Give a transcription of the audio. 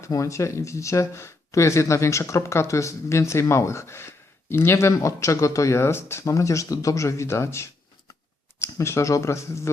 W tym momencie i widzicie, tu jest jedna większa kropka, tu jest więcej małych. I nie wiem, od czego to jest. Mam nadzieję, że to dobrze widać. Myślę, że obraz jest.